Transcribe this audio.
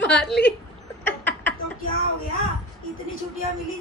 मार ली। तो क्या हो गया, इतनी छुट्टियां मिली।